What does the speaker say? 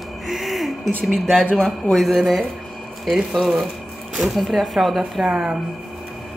Intimidade é uma coisa, né? Ele falou, eu comprei a fralda pra...